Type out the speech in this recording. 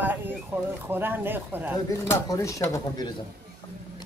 خورن، نخورن. بریز، من خورش بخوام بریزم.